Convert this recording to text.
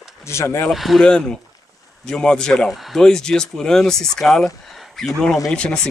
De janela por ano, de um modo geral. 2 dias por ano se escala e normalmente na